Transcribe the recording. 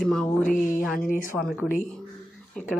మా ఊరి ఆంజనేయ స్వామి గుడి. ఇక్కడ.